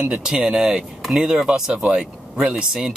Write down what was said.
Into TNA. Neither of us have like really seen.